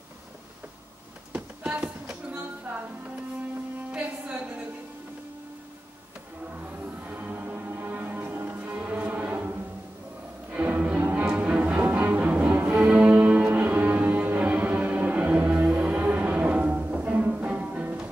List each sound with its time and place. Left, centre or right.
1.6 s a sound: centre
3.9 s music: centre
7.1 s music: right